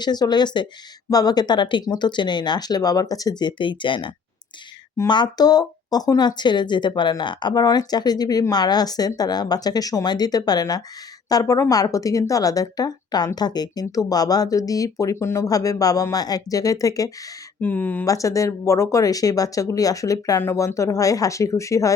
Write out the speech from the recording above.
চলে গেছে, বাবাকে তারা ঠিকমতো চেনেই না, আসলে বাবার কাছে যেতেই চায় না। মা তো কখনো আর ছেড়ে যেতে পারে না। আবার অনেক চাকরিজীবী মারা আছে, তারা বাচ্চাকে সময় দিতে পারে না, তারপরও মার প্রতি কিন্তু আলাদা একটা টান থাকে। কিন্তু বাবা যদি পরিপূর্ণভাবে বাবা মা এক জায়গায় থেকে বাচ্চাদের বড় করে, সেই বাচ্চাগুলি আসলে প্রাণবন্ত হয়, হাসি খুশি হয়।